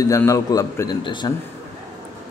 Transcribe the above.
Journal club presentation.